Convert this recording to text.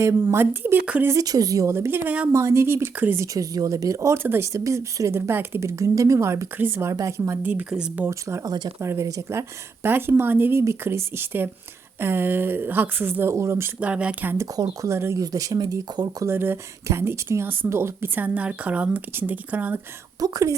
Maddi bir krizi çözüyor olabilir veya manevi bir krizi çözüyor olabilir. Ortada işte bir süredir belki de bir gündemi var, bir kriz var. Belki maddi bir kriz, borçlar, alacaklar, verecekler. Belki manevi bir kriz, işte haksızlığa uğramışlıklar veya kendi korkuları, yüzleşemediği korkuları, kendi iç dünyasında olup bitenler, karanlık, içindeki karanlık. Bu kriz.